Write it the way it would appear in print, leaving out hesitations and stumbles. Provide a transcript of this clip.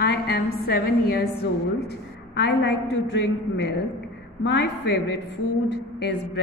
I am 7 years old. I like to drink milk. My favorite food is bread.